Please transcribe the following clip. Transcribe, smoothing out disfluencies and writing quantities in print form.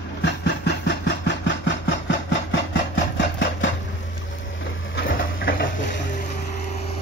(no speech)